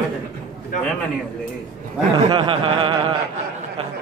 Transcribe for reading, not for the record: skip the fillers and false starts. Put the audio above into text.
يمني ولا إيه؟